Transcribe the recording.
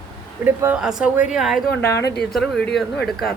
ഇവിടെ ഇപ്പോൾ അസൗകര്യം ആയതുകൊണ്ടാണ് ടീച്ചർ വീഡിയോ ഒന്നും എടുക്കാത്തത്.